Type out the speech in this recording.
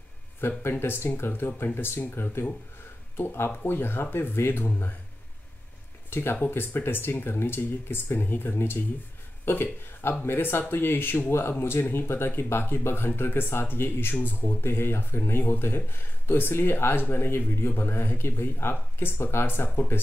Web pen testing करते हो, pen testing करते हो, तो आपको यहाँ पे वे ढूंढना है, ठीक है। आपको किस पे टेस्टिंग करनी चाहिए, किस पे नहीं करनी चाहिए। ओके, अब मेरे साथ तो ये इश्यू हुआ, अब मुझे नहीं पता कि बाकी बग हंटर के साथ ये इश्यूज होते हैं या फिर नहीं होते हैं, तो इसलिए आज मैंने ये वीडियो बनाया है कि भाई आप किस प्रकार से आपको टेस्टिंग।